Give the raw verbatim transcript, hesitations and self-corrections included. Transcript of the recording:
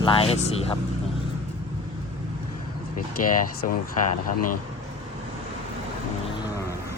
ลายสีครับนี่ ไปแก้ส่งลูกค้านะครับนี่ อืม